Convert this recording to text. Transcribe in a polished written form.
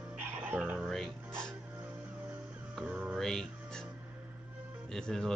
Great. Great. This is what.